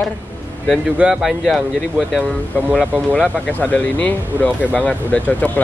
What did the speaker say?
dan juga panjang. Jadi buat yang pemula-pemula pakai sadel ini udah oke banget, udah cocok lah.